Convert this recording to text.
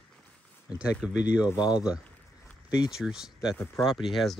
and take a video of all the features that the property has to